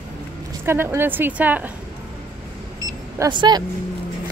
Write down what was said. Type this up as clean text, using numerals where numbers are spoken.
Scan that one then, sweetheart. That's it.